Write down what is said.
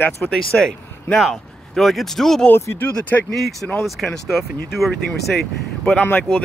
That's what they say. Now, they're like, it's doable if you do the techniques and all this kind of stuff and you do everything we say. But I'm like, well,